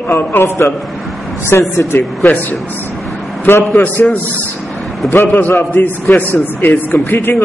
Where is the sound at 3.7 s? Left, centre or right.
Left.